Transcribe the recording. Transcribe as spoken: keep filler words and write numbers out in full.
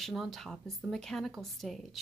On top is the mechanical stage.